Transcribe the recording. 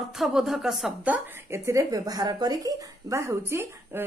ଅର୍ଥବୋଧକ ଶବ୍ଦ ଏଥିରେ ବ୍ୟବହାର କରିକି ବା ହେଉଛି।